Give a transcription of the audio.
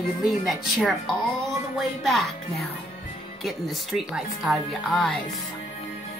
You lean that chair all the way back now, getting the streetlights out of your eyes.